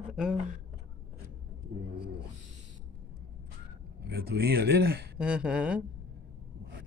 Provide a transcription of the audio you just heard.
O amendoim ali, né? Aham.